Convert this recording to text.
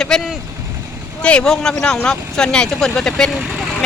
จะเป็นเจ๊วงเนาะพี่น้องเนาะ ส่วนใหญ่จุเพิ่นก็จะเป็นแม